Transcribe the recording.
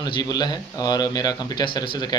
नजीबुल्लाह है और मेरा कंप्यूटर सर्विसेज।